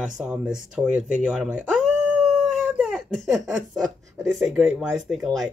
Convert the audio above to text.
I saw Miss Toya's video and I'm like, oh, I have that. So they say great minds think alike.